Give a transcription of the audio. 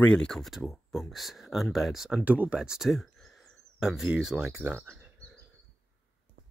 Really comfortable bunks and beds and double beds too, and views like that.